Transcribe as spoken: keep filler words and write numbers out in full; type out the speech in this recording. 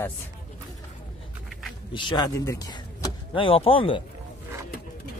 Еще один дырки. Nima, yapon bu?